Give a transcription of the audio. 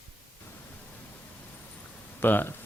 But